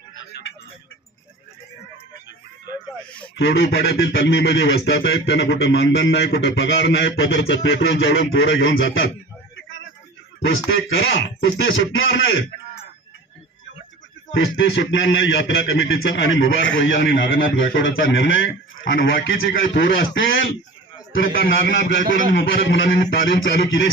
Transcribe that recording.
खेडूपाड्यातील तलमीमध्ये वसतात आहेत, त्यांना कुठं मानधन नाही, कुठं पगार नाही, पदरचं पेट्रोल जळून पोरं घेऊन जातात. कुस्ती करा, कुस्ती सुटणार नाही, कुस्ती सुटणार नाही. यात्रा कमिटीचा आणि मुबारक भैया आणि नागनाथ गायकवाडाचा निर्णय. आणि बाकीची काही पोरं असतील तर आता नागनाथ गायकवाड आणि मुबारक मुलांनी तालीम चालू केली.